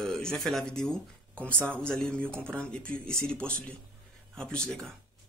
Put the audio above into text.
Je vais faire la vidéo, comme ça vous allez mieux comprendre et puis essayer de postuler. À plus les gars.